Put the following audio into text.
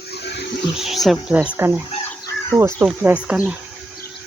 Все вплескане. Просто вплескане.